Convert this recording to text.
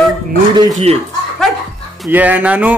मुंह देखिए, ये है नानू।